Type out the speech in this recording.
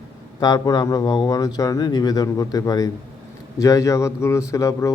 তারপর আমরা ভগবানের চরণে নিবেদন করতে পারি। জয় জগৎগুরু শ্রীল।